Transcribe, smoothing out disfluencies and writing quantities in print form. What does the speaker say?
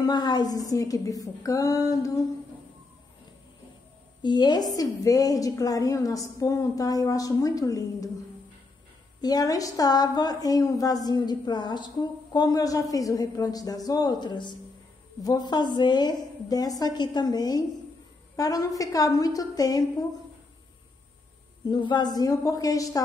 Uma raizinha aqui bifurcando. E esse verde clarinho nas pontas, eu acho muito lindo. E ela estava em um vasinho de plástico. Como eu já fiz o replante das outras, vou fazer dessa aqui também, para não ficar muito tempo no vasinho, porque está